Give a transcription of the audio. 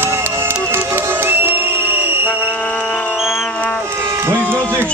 Moi drodzy,